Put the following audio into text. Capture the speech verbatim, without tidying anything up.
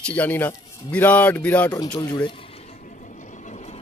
জানি না, বিরাট বিরাট অঞ্চল জুড়ে।